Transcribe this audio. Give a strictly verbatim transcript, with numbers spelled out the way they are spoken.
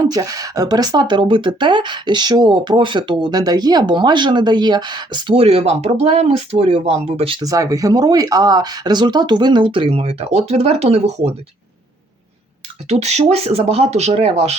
Е, Перестати робити те, що профіту не дає або майже не дає, створює вам проблеми, створює вам, вибачте, зайвий геморой, а результату ви не отримуєте. От відверто не виходить. Тут щось забагато жере ваш.